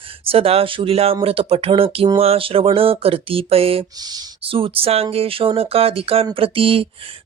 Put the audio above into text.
सदा शिवलीलामृत पठण किंवा श्रवण करती पै. सूत सांगे शौनकादिकांप्रती.